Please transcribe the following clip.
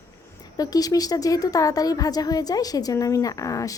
তো কিশমিশটা যেহেতু তাড়াতাড়ি ভাজা হয়ে যায় সেজন্য আমি।